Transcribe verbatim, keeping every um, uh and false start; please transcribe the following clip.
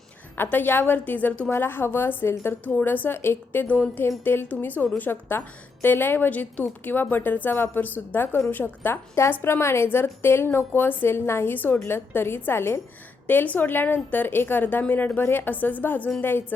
आता यावरती जर तुम्हाला हवं असेल तर थोडंसं एक ते दोन थेंब तेल तुम्ही सोडू शकता. तेलाऐवजी तूप किंवा बटरचा वापरसुद्धा करू शकता. त्याचप्रमाणे जर तेल नको असेल, नाही सोडलं तरी चालेल. तेल सोडल्यानंतर एक अर्धा मिनिटभर हे असंच भाजून द्यायचं.